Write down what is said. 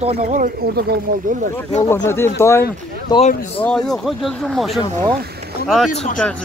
Daha nə var, orada qalmalı deyirlər ki. Vallahi nə deyim, daim Ha, yox, gələcəm maşınla. Ha, çıxıb gələcək.